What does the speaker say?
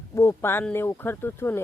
બહુ પાન ને એવું ખરતું હતું ને.